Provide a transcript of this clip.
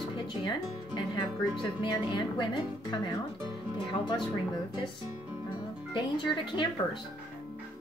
Pitch in and have groups of men and women come out to help us remove this danger to campers.